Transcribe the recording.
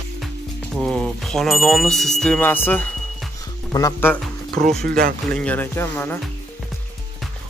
Xo'p, xonadonni sistemasi bunaqa profildan qilingan ekan mana.